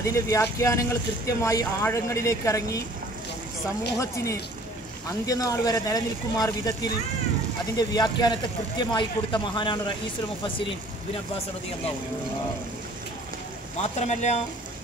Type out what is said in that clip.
അതിന്റെ വ്യാഖ്യാനങ്ങൾ കൃത്യമായി ആഴങ്ങളിലേക്ക് ഇറങ്ങി സമൂഹത്തിന് അന്ത്യനാൾ വരെ നിലനിൽക്കുമാർ വിധത്തിൽ അതിന്റെ വ്യാഖ്യാനത്തെ കൃത്യമായി കൊടുത്ത മഹാനാണ് റഈസുൽ മുഫസ്സിരീൻ ഇബ്നു അബ്ബാസ് റളിയല്ലാഹു അൻഹു. മാത്രമല്ല,